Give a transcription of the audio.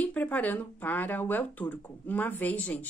Me preparando para o El Turco. Uma vez, gente,